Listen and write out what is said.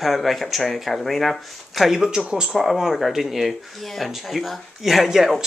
Permanent Makeup Training Academy. Now, Claire, you booked your course quite a while ago, didn't you? Yeah, And October. Yeah,